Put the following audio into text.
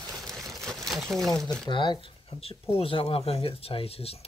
That's all over the bag. I'll just pause that while I go and get the taters.